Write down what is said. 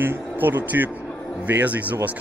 Prototyp, wer sich sowas